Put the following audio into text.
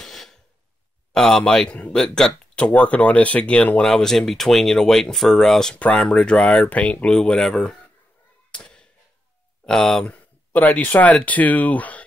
I got to working on this again when I was in between, you know, waiting for some primer to dry or paint, glue, whatever. But I decided to